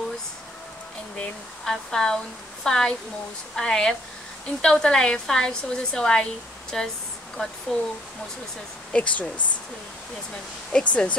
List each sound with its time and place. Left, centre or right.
1.1 s a woman's voice: centre
8.9 s a woman's voice: centre
10.7 s a woman's voice: centre